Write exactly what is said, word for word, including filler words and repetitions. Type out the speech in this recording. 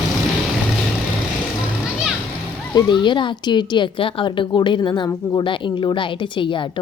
ഇത് ഈ ഒരു ആക്ടിവിറ്റിയൊക്കെ അവരുടെ കൂടെ ഇരുന്ന് നമുക്കും കൂടെ ഇൻക്ലൂഡായിട്ട് ചെയ്യാം കേട്ടോ.